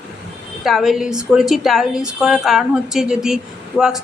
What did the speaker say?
Towel use করেছি। Towel use করার কারণ হচ্ছে যদি ওয়াক্স।